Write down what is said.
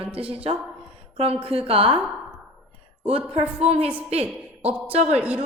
뜻이죠. 그럼 그가 would perform his feat, 업적을 이루.